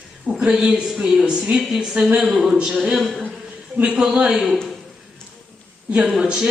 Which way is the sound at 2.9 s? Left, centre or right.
Centre.